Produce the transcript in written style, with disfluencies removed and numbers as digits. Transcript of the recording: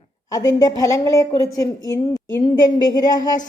അതിന്റെ ഫലങ്ങളെക്കുറിച്ചും ഇന്ത്യൻ ബഹിരാകാശ.